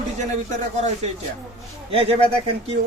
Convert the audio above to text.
ডিজাইনের ভিতরে করা হয়েছে এটা। এই যে ভাই দেখেন কি।